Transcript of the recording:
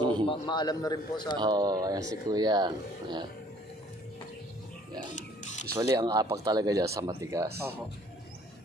Maalam na rin po sa Oo, ayan si Kuya. Ayan. Ayan. Usually, ang apak talaga dyan sa matigas. Opo.